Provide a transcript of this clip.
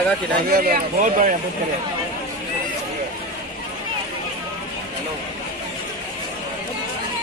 लगा कि नहीं? बहुत बढ़िया, बहुत बढ़िया।